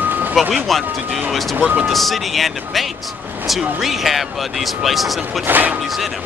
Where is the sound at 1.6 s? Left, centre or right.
Right.